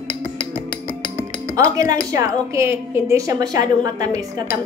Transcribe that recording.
Okay lang siya, okay. Hindi siya masyadong matamis.